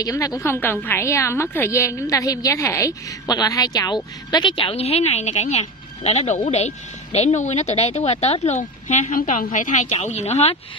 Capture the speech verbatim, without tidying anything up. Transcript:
Chúng ta cũng không cần phải mất thời gian chúng ta thêm giá thể hoặc là thay chậu. Với cái chậu như thế này nè cả nhà, là nó đủ để để nuôi nó từ đây tới qua Tết luôn ha, không cần phải thay chậu gì nữa hết.